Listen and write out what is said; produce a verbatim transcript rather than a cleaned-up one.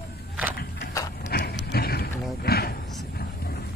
Telaga.